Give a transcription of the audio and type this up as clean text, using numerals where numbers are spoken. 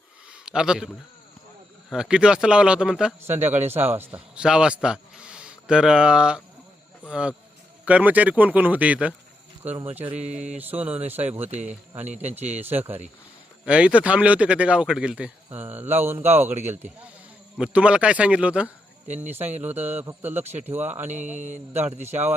आता हां, किती वाजता लावला होता म्हणता? संध्याकाळी 6 वाजता. 6 वाजता. तर कर्मचारी कोण कोण होते इथं? कर्मचारी सोनवणे साहेब होते आणि त्यांचे सहकारी. इथं थांबले होते का ते गावाकडे गेले ते? लावून गावाकडे गेलते. मग तुम्हाला काय सांगितलं होतं? त्यांनी सांगितलं होतं फक्त लक्ष ठेवा आणि धाड दिवशी आवाज.